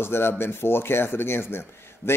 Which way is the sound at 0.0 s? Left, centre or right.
Left.